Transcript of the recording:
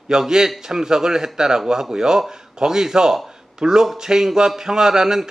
여기에 참석을 했다라고 하고요. 거기서 블록체인과 평화라는